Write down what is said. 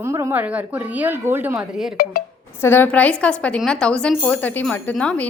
ரொம்ப ரொம்ப அழகாக இருக்கும். ரியல் கோல்டு மாதிரியே இருக்கும். ஸோ இதோட ப்ரைஸ் காஸ்ட் பார்த்தீங்கன்னா 1430 மட்டும்தான்.